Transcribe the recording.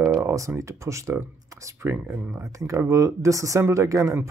Also need to push the spring in. I think I will disassemble it again and